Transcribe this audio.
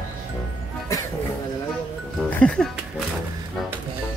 Ada lagi.